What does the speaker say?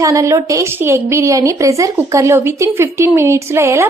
ఛానల్లో tasty egg biryani pressure కుక్కర్లో with in 15 మినిట్స్లో ఎలా